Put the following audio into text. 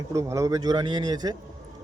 পুরো ভালোভাবে জোড়া নিয়ে নিয়েছে।